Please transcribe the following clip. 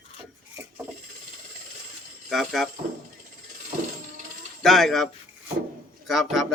ครับครับ ได้ครับ ครับครับ